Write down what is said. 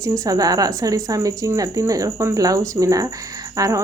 ᱥᱟᱫᱟ ᱟᱨᱟᱜ ᱥᱟᱹᱲᱤ ᱥᱟᱶ ᱢᱮᱪᱤᱝ ᱨᱮᱱᱟᱜ ᱛᱤᱱᱟᱹᱜ ᱨᱚᱠᱚᱢ ᱵᱞᱟᱣᱩᱡᱽ ᱢᱮᱱᱟᱜᱼᱟ᱾ ᱟᱨ।